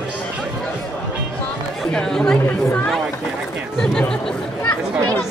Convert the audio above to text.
You like my sign? No, I can't.